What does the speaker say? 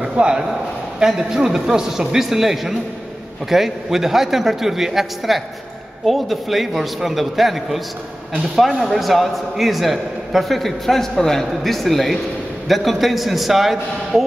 Required, and through the process of distillation, okay, with the high temperature we extract all the flavors from the botanicals, and the final result is a perfectly transparent distillate that contains inside all